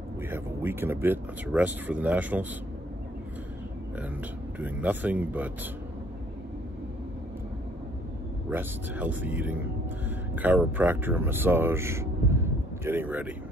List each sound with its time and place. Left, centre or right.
0.3 s speech: centre
4.6 s speech: centre
8.5 s speech: centre